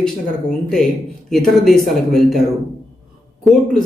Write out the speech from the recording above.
వీక్షణ కనుక ఉంటే ఇతర దేశాలకు వెళ్తారు. కోట్లు.